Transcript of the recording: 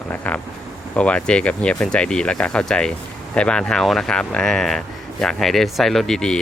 นะครับ เพราะว่าเจกับเฮียเพิ่นใจดีแล้วก็เข้าใจไทบ้านเฮานะครับ อยากให้ได้ใส่รถดีๆ